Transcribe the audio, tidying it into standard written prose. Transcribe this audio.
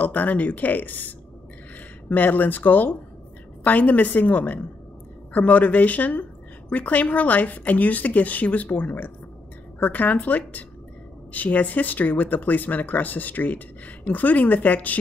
On a new case. Madeline's goal? Find the missing woman. Her motivation? Reclaim her life and use the gifts she was born with. Her conflict? She has history with the policeman across the street, including the fact she